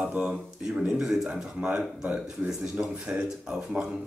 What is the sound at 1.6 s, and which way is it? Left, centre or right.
Speech, right.